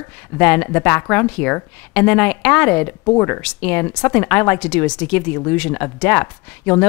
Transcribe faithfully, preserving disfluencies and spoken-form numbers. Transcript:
Then the background here, and then I added borders. And something I like to do is to give the illusion of depth. You'll notice